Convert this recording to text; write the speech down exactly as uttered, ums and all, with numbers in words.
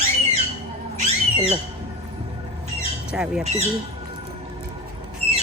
ચલો, ચાવી આપી દઈએ.